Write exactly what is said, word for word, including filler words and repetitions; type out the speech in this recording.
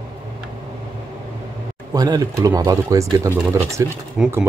وهنقلب كله مع بعضه كويس جدا بمضرب سلك، وممكن.